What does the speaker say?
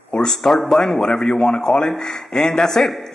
or start button, whatever you want to call it. And that's it.